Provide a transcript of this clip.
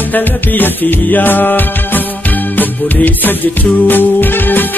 Intala biyya tiyyaa obboleessa jechuun.